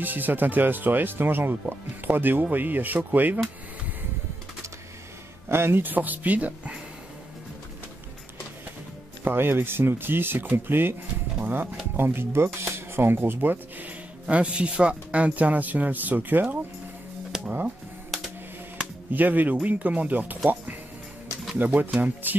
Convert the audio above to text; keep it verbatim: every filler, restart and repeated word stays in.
Si ça t'intéresse le reste, moi j'en veux pas. trois D O, vous voyez, il y a Shockwave. Un Need for Speed. Pareil avec ses notices, c'est complet. Voilà, en big box, enfin en grosse boîte. Un FIFA International Soccer. Voilà. Il y avait le Wing Commander trois. La boîte est un petit